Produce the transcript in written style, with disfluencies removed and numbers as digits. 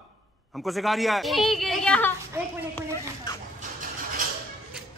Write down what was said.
हमको सिखा रिया है। गिर गया। एक मिनट, एक मिनट, एक मिनट।